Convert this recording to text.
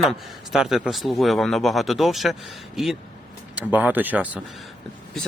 Стартер прослугує вам набагато довше і багато часу. Після